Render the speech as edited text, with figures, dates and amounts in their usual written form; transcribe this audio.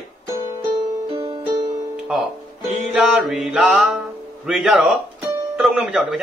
ဟောအီလာရီလာရေကြတော့တလုံးနဲ့မကြောက်တ